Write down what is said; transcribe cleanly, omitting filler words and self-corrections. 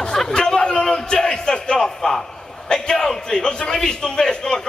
Cavallo non c'è in sta strofa! È country, non si è mai visto un vescovo a